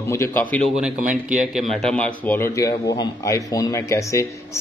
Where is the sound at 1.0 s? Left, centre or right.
Right.